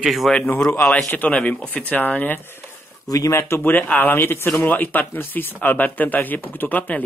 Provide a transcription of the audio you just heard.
O jednu hru, ale ještě to nevím oficiálně. Uvidíme, jak to bude, a hlavně teď se domluvá i partnerství s Albertem, takže pokud to klapne.